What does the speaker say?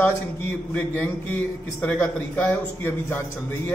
इनकी पूरे गैंग की किस तरह का तरीका है उसकी अभी जांच चल रही है।